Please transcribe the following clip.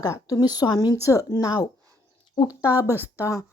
तुम्ही स्वामींचं नाव उठता बसता.